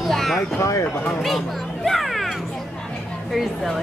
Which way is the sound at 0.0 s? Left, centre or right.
Centre.